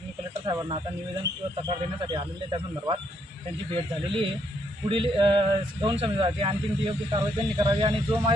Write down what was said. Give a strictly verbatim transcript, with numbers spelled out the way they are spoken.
मी collector साहेबांना आता निवेदन किंवा तक्रार देण्यासाठी आलेले आहे. त्या संदर्भात त्यांची भेट झालेली आहे. पुढील अ, दोन समितीसाठी आणखीन ती योग्य कारवाई त्यांनी करावी आणि जो माझ्या.